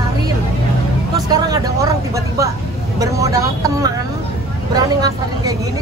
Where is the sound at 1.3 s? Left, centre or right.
Centre.